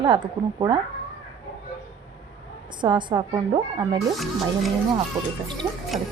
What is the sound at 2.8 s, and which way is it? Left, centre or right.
A woman's voice, centre.